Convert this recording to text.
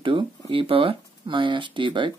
2 e power minus t by.